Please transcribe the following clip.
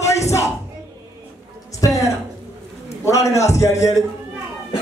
Ica Stella ũrarĩ na aciari erĩ.